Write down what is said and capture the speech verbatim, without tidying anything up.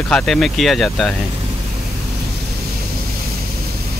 खाते में किया जाता है।